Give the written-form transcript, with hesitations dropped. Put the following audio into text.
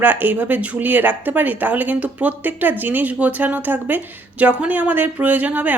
এইভাবে ঝুলিয়ে রাখতে পারি, তাহলে কিন্তু প্রত্যেকটা জিনিস গোছানো থাকবে। যখনই আমাদের প্রয়োজন হবে।